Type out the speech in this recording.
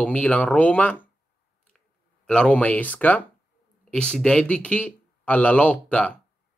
Milan-Roma, la Roma esca e si dedichi alla lotta.